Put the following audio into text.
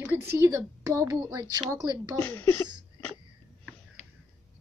You can see the bubble, like chocolate bubbles.